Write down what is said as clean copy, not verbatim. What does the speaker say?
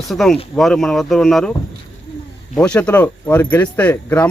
ప్రస్తుతం వారు మన వద్ద ఉన్నారు. భవిష్యత్తులో వారు గెలిస్తే గ్రామ.